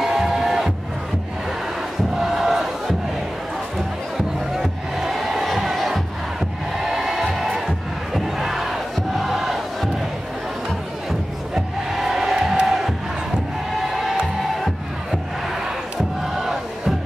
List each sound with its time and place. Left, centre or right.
0.0 s music: centre
2.1 s crowd: centre
4.6 s music: centre
8.1 s crowd: centre
11.1 s music: centre
12.6 s crowd: centre
13.7 s music: centre